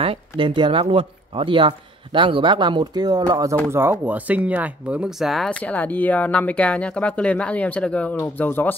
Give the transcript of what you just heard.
Đấy, đền tiền bác luôn. Đó thì đang gửi bác là một cái lọ dầu gió của Sinh này với mức giá sẽ là đi 50k nhá. Các bác cứ lên mã cho em sẽ được nộp dầu gió.